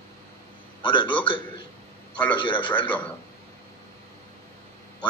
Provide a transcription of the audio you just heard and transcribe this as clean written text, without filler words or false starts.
Wọ́n dẹ̀ ní okay, kán lọ ṣe referendum. Wọ́n.